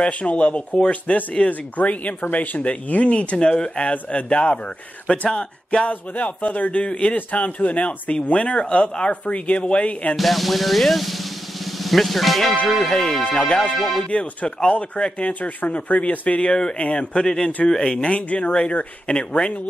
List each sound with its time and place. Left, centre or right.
0.0 s speech: left
5.9 s a man's voice: left
6.8 s speech: left
10.1 s speech: centre
12.6 s speech: centre